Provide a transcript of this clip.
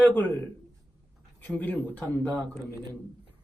사역을 준비를 못한다 그러면은.